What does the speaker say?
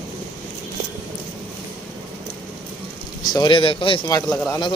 शौर्य देखो स्मार्ट लग रहा ना।